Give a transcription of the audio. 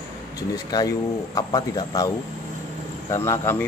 Jenis kayu apa tidak tahu, karena kami